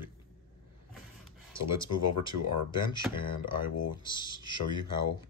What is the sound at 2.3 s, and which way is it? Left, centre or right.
Speech, left.